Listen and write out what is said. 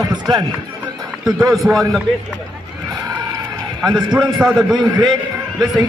Of strength to those who are in the base level. And the students are doing great. Let's.